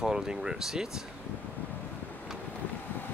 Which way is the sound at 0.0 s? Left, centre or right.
Centre.